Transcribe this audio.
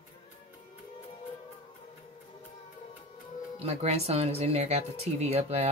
My grandson is in there, got the TV up loud.